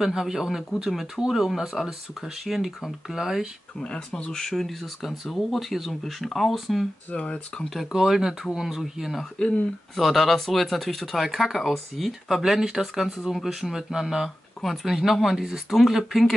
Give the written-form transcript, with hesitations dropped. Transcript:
Dann habe ich auch eine gute Methode, um das alles zu kaschieren. Die kommt gleich. Guck mal, erstmal so schön dieses ganze Rot hier so ein bisschen außen. So, jetzt kommt der goldene Ton so hier nach innen. So, da das so jetzt natürlich total kacke aussieht, verblende ich das Ganze so ein bisschen miteinander. Guck mal, jetzt bin ich nochmal in dieses dunkle Pinke.